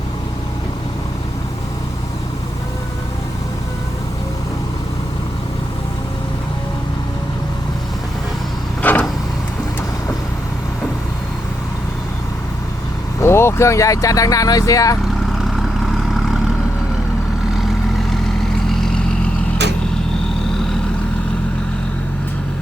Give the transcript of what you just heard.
โอ้ เครื่องใหญ่จัดดังๆหน่อยเสี่ย